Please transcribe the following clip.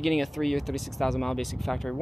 Getting a 3-year, 36,000 mile basic factory.